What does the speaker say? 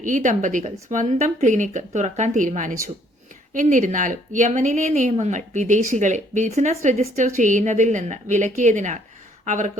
ഈ ദമ്പതികൾ സ്വന്തം ക്ലിനിക്ക് തുറക്കാൻ തീരുമാനിച്ചു. എന്നിരുന്നാലും യമനിലെ നിയമങ്ങൾ വിദേശികളെ ബിസിനസ് രജിസ്റ്റർ ചെയ്യുന്നതിൽ നിന്ന് വിലക്കിയതിനാൽ അവർക്ക്